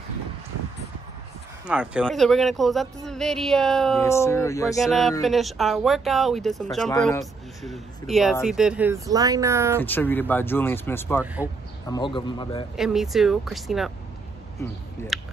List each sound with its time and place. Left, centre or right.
1.7 s speech: centre
4.7 s speech: centre
6.9 s speech: centre
7.6 s speech: centre
9.8 s speech: centre
12.7 s speech: centre
15.1 s speech: centre